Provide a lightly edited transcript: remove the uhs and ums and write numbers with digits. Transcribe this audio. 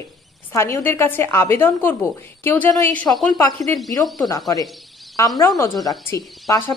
স্থানীয়দের কাছে আবেদন করব কেউ যেন এই সকল পাখিদের বিরক্ত না করে। আমরাও নজর রাখছি। পাশাপাশি।